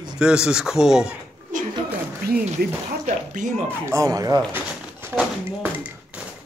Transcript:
This is cool. Check out that beam. They brought that beam up here. Oh my God. Holy moly.